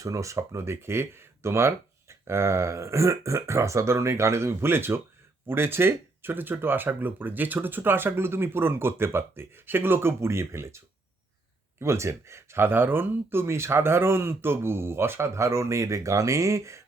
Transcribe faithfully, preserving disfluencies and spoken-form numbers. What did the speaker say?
স্বপ্ন দেখে তোমার অসাধারণের গানে তুমি ভুলেছ, পুড়েছে ছোট ছোট আশাগুলো পুড়ে, যে ছোট ছোট আশাগুলো তুমি পূরণ করতে পারতে সেগুলোকেও পুড়িয়ে ফেলেছো। কি বলছেন? সাধারণ তুমি সাধারণ তবু অসাধারণের গানে।